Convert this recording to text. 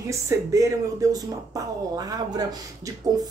Receberam, meu Deus, uma palavra de